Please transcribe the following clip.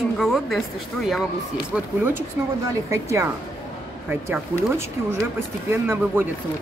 Голодная, если что, я могу съесть. Вот кулечек снова дали, хотя кулечки уже постепенно выводятся. Вот.